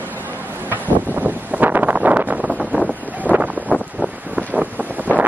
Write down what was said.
(no speech)